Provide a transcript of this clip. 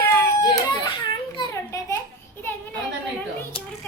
Hunger ഉണ്ട്. ഇതെങ്ങനെ ഇവിടെ.